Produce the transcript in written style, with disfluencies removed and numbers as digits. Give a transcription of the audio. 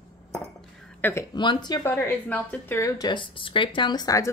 Okay, once your butter is melted through, just scrape down the sides of